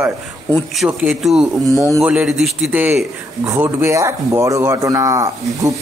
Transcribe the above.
উচ্চ কেতু মঙ্গলের দৃষ্টিতে ঘটবে এক বড় ঘটনা।